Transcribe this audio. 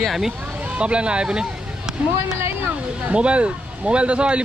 हामी तपाईँलाई नआए पनि। मोबाइलमा लगाइदिनु न अङ्कल। मोबाइल त छ अहिले।